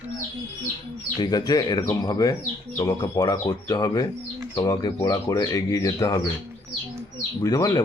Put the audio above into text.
ঠিক আছে, এরকমভাবে তোমাকে পড়া করতে হবে, তোমাকে পড়া করে এগিয়ে যেতে হবে, বুঝতে পারলে?